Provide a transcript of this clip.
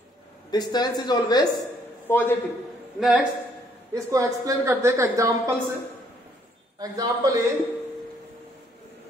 Distance is always positive. Next इसको explain करते हैं एग्जांपल से। Example is